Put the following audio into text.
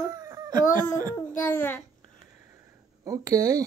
Okay.